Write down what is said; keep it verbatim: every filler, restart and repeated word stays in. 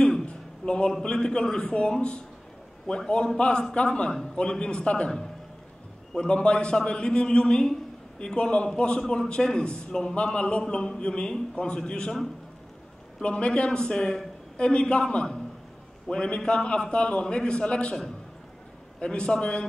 Long ol political reforms we ol past government oli bin statem. We bambae i save lidim yumi i go long possible changes long mama loa blong yumi, constitution, blong mekem se eni gavman we hemi kam afta long nekis eleksen, hemi save.